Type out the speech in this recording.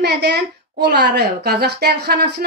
Onları Qazax dəlixanasına.